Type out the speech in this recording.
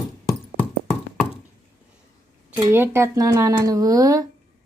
చెయ్యెట్టేస్తున్నావు నాన్న నువ్వు.